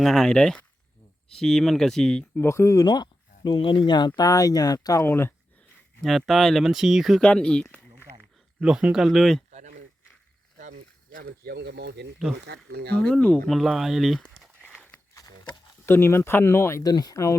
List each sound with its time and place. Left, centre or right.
0.0 s speech: centre
2.4 s speech: left
2.7 s speech: left
4.9 s speech: left
6.0 s speech: centre
7.2 s speech: centre
8.6 s speech: centre
9.0 s speech: centre
13.0 s speech: centre
13.5 s speech: centre
14.6 s walk: centre
15.9 s speech: left
16.8 s speech: left